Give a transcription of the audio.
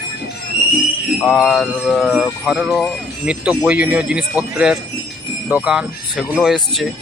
আর ঘরেরও নিত্য প্রয়োজনীয় জিনিসপত্রের দোকান সেগুলো এসছে।